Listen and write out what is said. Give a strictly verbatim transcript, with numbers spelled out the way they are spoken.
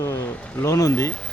Loan ఉంది.